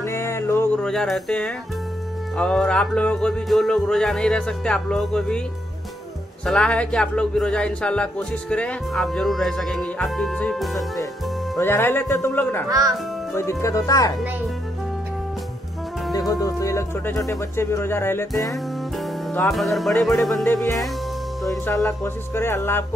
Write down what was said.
लोग रोज़ा रहते हैं और आप लोगों को भी, जो लोग रोज़ा नहीं रह सकते, आप लोगों को भी सलाह है कि आप लोग भी रोज़ा इंशाल्लाह कोशिश करें, आप ज़रूर रह सकेंगे। आप भी इनसे भी पूछ सकते हैं, रोज़ा रह लेते हो तुम लोग ना? हाँ। कोई दिक्कत होता है? नहीं। देखो दोस्तों, ये लोग छोटे छोटे बच्चे भी रोज़ा रह लेते हैं, तो आप अगर बड़े बड़े बंदे भी हैं तो इंशाल्लाह कोशिश करें, अल्लाह आपको।